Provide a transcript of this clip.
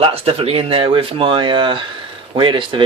That's definitely in there with my weirdest.